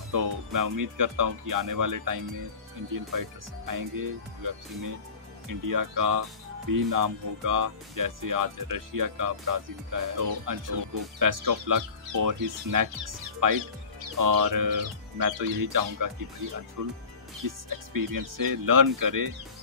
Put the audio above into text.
तो मैं उम्मीद करता हूँ कि आने वाले टाइम में इंडियन फाइटर्स आएंगे यूएफसी में, इंडिया का भी नाम होगा जैसे आज रशिया का, ब्राज़ील का है। तो अंशुल को best of luck for his next fight. और मैं तो यही चाहूँगा कि भाई अंशुल इस एक्सपीरियंस से लर्न करे।